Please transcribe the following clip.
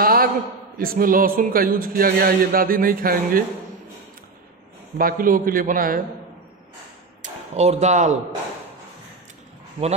साग, इसमें लहसुन का यूज किया गया है, ये दादी नहीं खाएंगे, बाकी लोगों के लिए बना है। और दाल बना।